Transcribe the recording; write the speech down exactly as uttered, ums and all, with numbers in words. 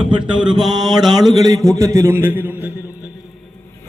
പെട്ട ഒരുപാട് ആളുകൾ ഈ കൂട്ടത്തിലുണ്ട്.